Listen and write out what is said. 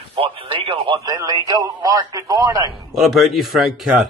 What's legal, what's illegal. Mark, good morning. What about you, Frank Cat?